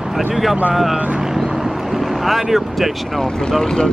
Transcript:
I do got my eye and ear protection on for those of